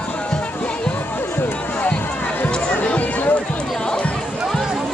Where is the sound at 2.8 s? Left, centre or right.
Left.